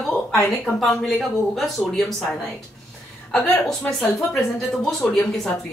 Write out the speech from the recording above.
वो ionic compound मिलेगा, वो होगा सोडियम साइनाइड। अगर उसमें सल्फर प्रेजेंट है तो वो सोडियम के साथ।